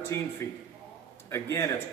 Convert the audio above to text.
13 feet. Again, it's